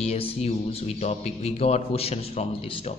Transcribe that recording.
PSUs, we got questions from this topic.